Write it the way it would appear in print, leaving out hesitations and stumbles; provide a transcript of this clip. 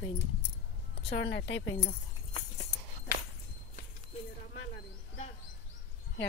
పోయింది చూడండి ఎట్టయిపోయిందో.